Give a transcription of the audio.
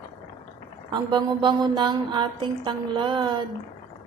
Ang bango-bango ng ating tanglad.